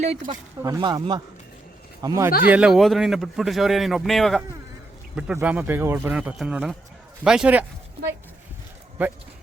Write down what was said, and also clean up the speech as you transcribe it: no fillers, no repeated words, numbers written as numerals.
ಹೋಯ್ತು ಬಾ. ಅಮ್ಮ ಅಮ್ಮ ಅಮ್ಮ, ಅಜ್ಜಿ ಎಲ್ಲ ಹೋದ್ರು, ನಿನ್ನ ಬಿಟ್ಬಿಟ್ರು ಶೌರ್ಯ. ನೀನು ಒಬ್ಬನೇ ಇವಾಗ. ಬಿಟ್ಬಿಟ್ಟು ಬಾಮ್ಮ, ಬೇಗ ಓಡ್ ಬರೋಣ, ಪತ್ತನ ನೋಡೋಣ. ಬಾಯ್ ಶೌರ್ಯ. ಬಾಯ್. ಬಾಯ್.